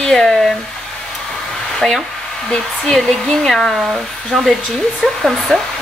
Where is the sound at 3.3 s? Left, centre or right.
Centre.